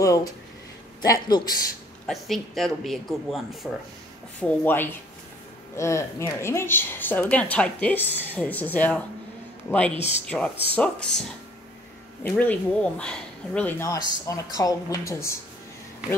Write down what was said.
World. That looks, I think that'll be a good one for a four-way mirror image. So we're going to take this. This is our ladies' striped socks. They're really warm. They're really nice on a cold winter's.